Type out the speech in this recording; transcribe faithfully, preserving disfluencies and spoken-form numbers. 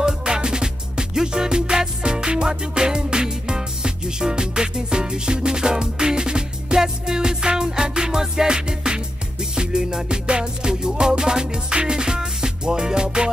Pan. You shouldn't test what you can beat. You shouldn't test me, so you shouldn't compete. Test for we sound and you must get defeat. We killing at the dance, throw you out on the street. Boy, your boy.